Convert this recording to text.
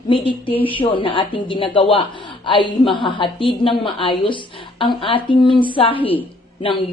Meditation na ating ginagawa ay mahahatid ng maayos ang ating mensahe ng.